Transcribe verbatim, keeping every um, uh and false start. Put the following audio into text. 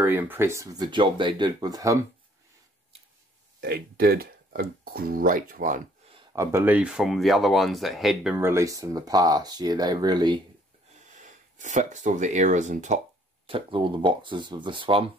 Very impressed with the job they did with him. They did a great one. I believe from the other ones that had been released in the past, yeah, they really fixed all the errors and top ticked all the boxes with this one.